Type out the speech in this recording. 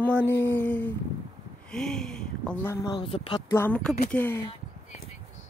Amanın. Allah muhafaza, patlar mı ki bir de?